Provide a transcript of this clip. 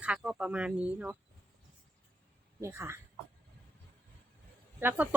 ค่ะก็ประมาณนี้เนาะ เนี่ยค่ะ แล้วก็